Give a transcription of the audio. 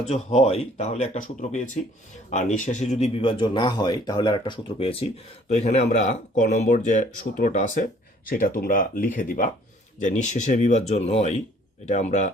হয় তাহলে একটা সূত্র পেয়েছি, আর নিঃশেষে যদি বিভাজ্য না হয় তাহলে আর একটা সূত্র পেয়েছি। তো এখানে আমরা ক নম্বর যে সূত্রটা আছে সেটা তোমরা লিখে দিবা যে নিঃশেষে বিভাজ্য নয়, এটা আমরা।